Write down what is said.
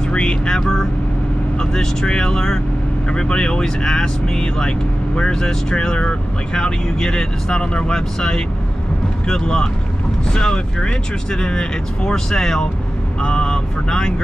Three ever of this trailer. Everybody always asks me, like, where's this trailer? Like, how do you get it? It's not on their website. Good luck. So if you're interested in it, it's for sale for 9 grand.